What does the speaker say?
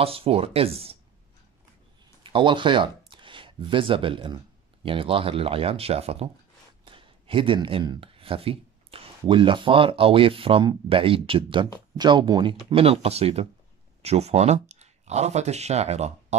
عصفور is أول خيار visible in، يعني ظاهر للعيان شافته، hidden in خفي، ولا far away from بعيد جدا؟ جاوبوني من القصيدة. شوف هنا، عرفت الشاعرة.